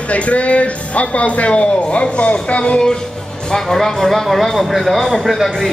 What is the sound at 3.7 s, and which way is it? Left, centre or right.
Speech, centre.